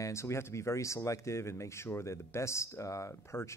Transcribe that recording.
And so we have to be very selective and make sure they're the best purchase.